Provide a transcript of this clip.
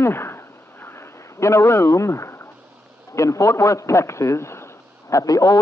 In a room in Fort Worth, Texas, at the old